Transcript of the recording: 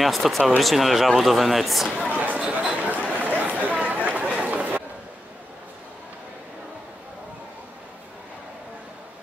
Miasto całe życie należało do Wenecji.